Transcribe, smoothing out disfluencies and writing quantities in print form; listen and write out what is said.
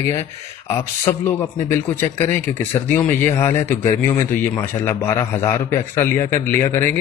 गया है। आप सब लोग अपने बिल को चेक करें, क्योंकि सर्दियों में ये हाल है तो गर्मियों में तो ये माशाल्लाह 12,000 रुपये एक्स्ट्रा लिया करेंगे।